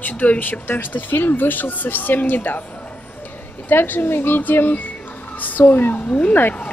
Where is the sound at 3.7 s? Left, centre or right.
Left.